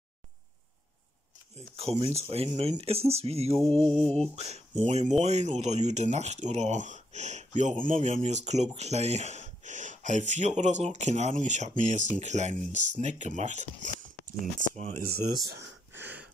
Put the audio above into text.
Willkommen zu einem neuen Essensvideo. Moin moin oder gute Nacht oder wie auch immer. Wir haben jetzt, glaube ich, gleich 3:30 oder so. Keine Ahnung, ich habe mir jetzt einen kleinen Snack gemacht. Und zwar ist es